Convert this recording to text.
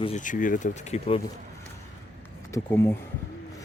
Друзі, чи вірите в такий пробіг в такому